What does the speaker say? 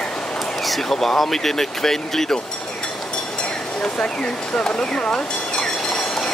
Sicher warm in diesen Gewändchen hier. Ja, sag nicht, aber schau mal alles.